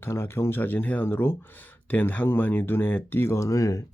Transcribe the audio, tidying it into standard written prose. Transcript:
하나 경사진 해안으로 된 항만이 눈에 띄거늘.